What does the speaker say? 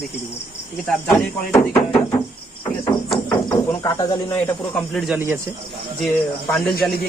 দেখিয়ে দেবো, ঠিক আছে। আর জালির কোয়ালিটি দেখে নাও এটা, ঠিক আছে, কোনো কাটা জালি নয়, এটা পুরো কমপ্লিট জালি আছে, যে বান্ডেল জালি দিয়ে।